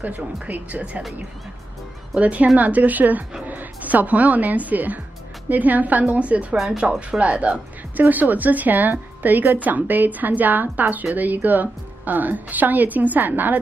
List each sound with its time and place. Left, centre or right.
0.0 s a woman's voice: right
2.1 s a woman's voice: right
6.5 s speech: centre
7.0 s a woman's voice: right